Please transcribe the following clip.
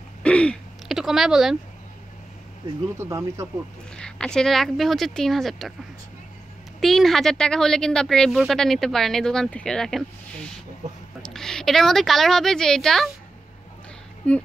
একটু কমায় বলেন। এগুলো তো দামি কাপড় তো। আচ্ছা, এটা রাখবে হচ্ছে 3000 টাকা। 3000 টাকা হলে কিন্তু আপনারা এই বোরকাটা নিতে পারেন এই দোকান থেকে। রাখেন। এটার মধ্যে কালার হবে যে এটা।